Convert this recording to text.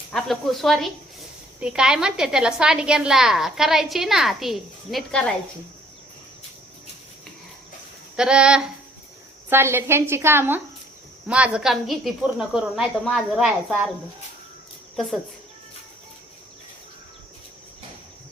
आपलं सॉरी, ती काय म्हणते त्याला, सांडग्यांना करायची ना, ती नीट करायची. तर चाललेत ह्यांची काम, माझं काम घेते पूर्ण करून, नाही तर माझं राहायचं अर्ध तसंच.